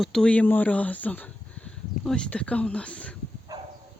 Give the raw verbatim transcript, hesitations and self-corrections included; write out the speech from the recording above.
Готуємо разом. Ось така у нас.